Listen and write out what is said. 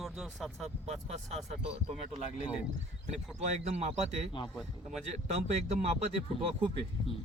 जवळजवळ 7-7, 5-5, 6-6 टोमॅटो लागलेले आहेत आणि फुटवा एकदम मापात आहे. मापात. म्हणजे टंप एकदम मापात आहे, फुटवा खूप आहे.